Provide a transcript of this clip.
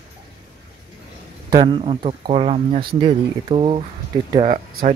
Dan untuk kolamnya sendiri itu saya